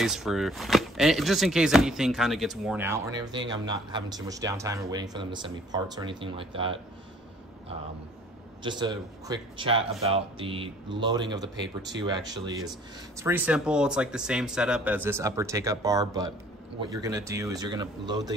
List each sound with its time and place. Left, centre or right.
0.0 s speech: centre
8.6 s speech: centre
11.5 s speech: right
12.0 s speech: centre